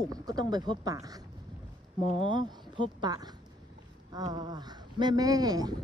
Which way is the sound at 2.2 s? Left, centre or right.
Centre.